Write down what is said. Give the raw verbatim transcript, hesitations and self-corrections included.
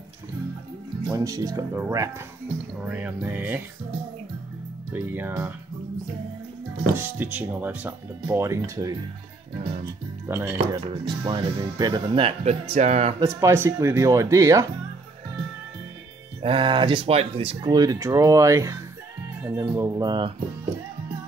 When she's got the wrap around there, the, uh, the stitching will have something to bite into. Um, don't know how to explain it any better than that, but uh, that's basically the idea. Uh, just waiting for this glue to dry, and then we'll uh,